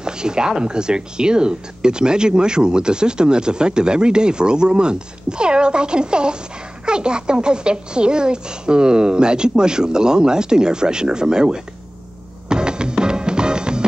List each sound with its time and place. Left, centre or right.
0.0 s speech: centre
12.4 s music: right